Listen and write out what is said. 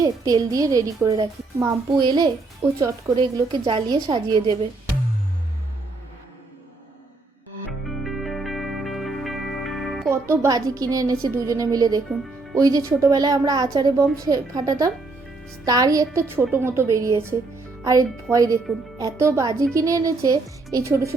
তেল দিয়ে রেডি করে রাখি। মাম্পু এলে ও চট করে এগুলোকে জ্বালিয়ে সাজিয়ে দেবে। কত বাজি কিনে এনেছে দুজনে মিলে দেখুন। ওই যে ছোটোবেলায় আমরা আচারে বম ফাটাতাম, তারই একটা ছোট মতো বেরিয়েছে। আর ভয় দেখুন, এত বাজি কিনে এনেছে এই ছোট ছোট।